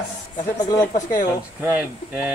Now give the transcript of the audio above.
Kasi pag lumagpas kayo, Subscribe.